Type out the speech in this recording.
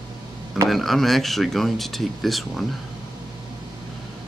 And then I'm actually going to take this one.